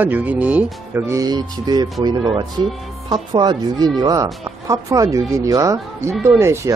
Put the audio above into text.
뉴기니, 여기 지도에 보이는 것 같이 파푸아 뉴기니와 인도네시아.